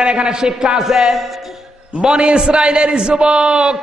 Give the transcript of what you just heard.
এখানে শিক্ষা আছে। বনি ইসরাইলের যুবক।